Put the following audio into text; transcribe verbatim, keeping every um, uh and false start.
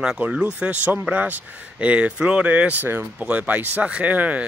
Con luces, sombras, eh, flores, eh, un poco de paisaje.